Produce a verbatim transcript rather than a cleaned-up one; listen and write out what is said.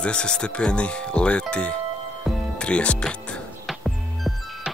Šezdeset stepeni, leti trideset pet.